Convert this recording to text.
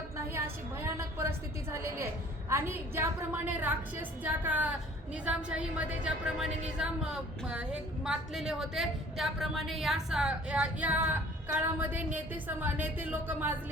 नाही अशी भयानक परिस्थिती झालेली आहे. आणि ज्याप्रमाणे राक्षस ज्या निजामशाहीमध्ये ज्याप्रमाणे निजाम हे मातलेले होते, त्याप्रमाणे या काळामध्ये नेते लोक माजले.